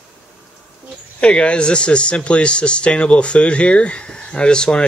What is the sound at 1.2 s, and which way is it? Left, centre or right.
Speech, centre.